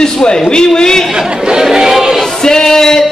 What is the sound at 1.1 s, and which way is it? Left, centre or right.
Chatter, right.